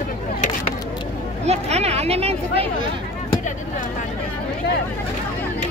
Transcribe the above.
यहाँ खाना हाल्ने मान्छे कोही।